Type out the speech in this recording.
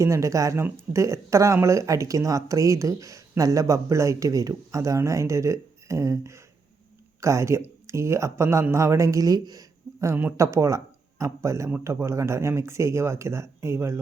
ന്നുണ്ട്. കാരണം ഇത് എത്ര നമ്മൾ അടിക്കുന്നോ അത്രയും ഇത് നല്ല ബബിളായിട്ട് വരും. അതാണ് അതിന്റെ ഒരു കാര്യം. ഈ അപ്പം നന്നാവണമെങ്കിൽ മുട്ടപ്പോള, അപ്പമല്ല മുട്ടപ്പോള കണ്ടോ, ഞാൻ മിക്സ് ചെയ്യുക ബാക്കിയതാണ് ഈ വെള്ളം.